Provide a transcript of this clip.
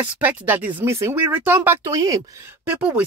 Respect that is missing will return back to him. People will